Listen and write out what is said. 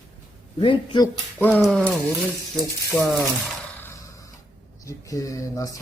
왼쪽과 오른쪽과 이렇게 놨습니다.